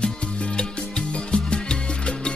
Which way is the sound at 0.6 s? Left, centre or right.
Left.